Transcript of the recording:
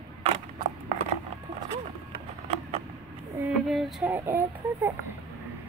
But yeah, we're gonna try and put it.